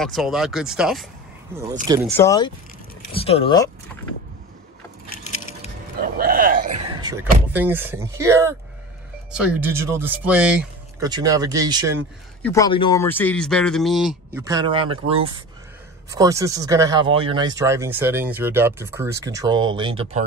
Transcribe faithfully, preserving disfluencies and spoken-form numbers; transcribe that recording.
All that good stuff. Now let's get inside, start her up. All right, show you a couple things in here. So your digital display, got your navigation. You probably know a Mercedes better than me, your panoramic roof. Of course, this is gonna have all your nice driving settings, your adaptive cruise control, lane departure.